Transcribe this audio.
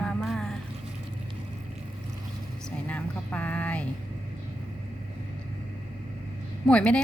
มาม่า ใส่น้ำเข้าไป หมวยไม่ได้